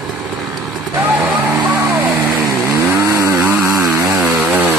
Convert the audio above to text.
(no speech)